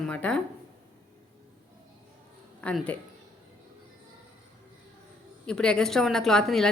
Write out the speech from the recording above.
అనమాట. అంతే. ఇప్పుడు ఎగస్ట్రా ఉన్న క్లాత్ని ఇలా.